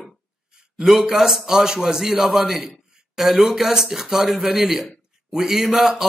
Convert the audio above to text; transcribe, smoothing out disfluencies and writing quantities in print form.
Lucas a choisi la vanille. لوكاس اختار الفانيليا، وإيما.